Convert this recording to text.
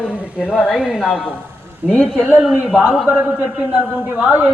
గురించి తెలియదైంది నాకు. నీ చెల్లెలు నీ బాగు కొరకు చెప్పింది అనుకుంటివా?